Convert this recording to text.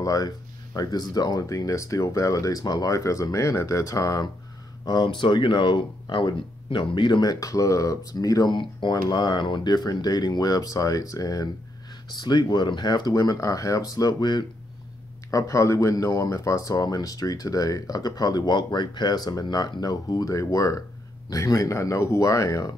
Life. Like, this is the only thing that still validates my life as a man at that time. So, you know, I would, you know, meet them at clubs, meet them online on different dating websites and sleep with them. Half the women I have slept with, I probably wouldn't know them if I saw them in the street today. I could probably walk right past them and not know who they were. They may not know who I am.